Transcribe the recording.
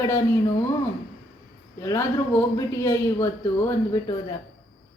ನೀನು ಎಲ್ಲಾದರೂ ಹೋಗ್ಬಿಟ್ಟಿಯ ಇವತ್ತು ಅಂದ್ಬಿಟ್ಟು ಹೋದ.